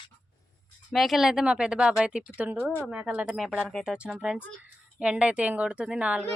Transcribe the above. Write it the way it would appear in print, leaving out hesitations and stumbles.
మేకలను అయితే మా పెద్ద బాబాయ్ తిప్పుతుండు. మేకలను అయితే మేపడానికి అయితే వచ్చినాం ఫ్రెండ్స్. ఎండ అయితే ఏం కొడుతుంది, 4.